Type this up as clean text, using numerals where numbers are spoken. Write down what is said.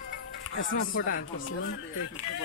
यसमा फोटो हाल्छु।